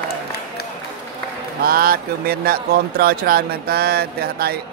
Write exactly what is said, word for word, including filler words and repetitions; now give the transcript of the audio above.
បាទគឺមានអ្នកគាំទ្រច្រើនមែនតើផ្ទះដៃ។